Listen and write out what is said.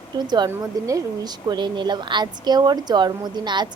একটু জন্মদিনের উইশ করে নিলাম। আজকে ওর জন্মদিন। আজ।